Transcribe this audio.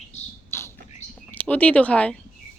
উতি তো খায়।